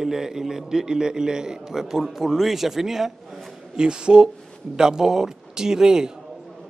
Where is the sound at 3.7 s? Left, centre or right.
Centre.